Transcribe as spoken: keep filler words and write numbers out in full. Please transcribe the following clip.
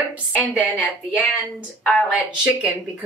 And then at the end, I'll add chicken because